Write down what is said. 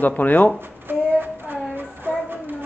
답하네요. There are seven.